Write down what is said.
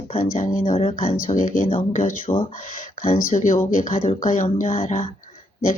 재판장이 너를 간수에게 넘겨주어 간수의 옥에 가둘까 염려하라.